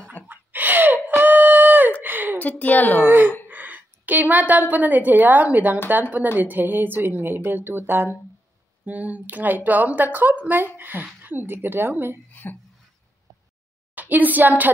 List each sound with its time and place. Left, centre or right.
0.1 s a sound: right
2.6 s speech: left
3.1 s a woman's voice: right
8.8 s a woman's voice: right
12.3 s speech: left
13.9 s a woman's voice: right